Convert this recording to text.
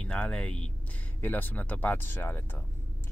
Finale i wiele osób na to patrzy, ale to.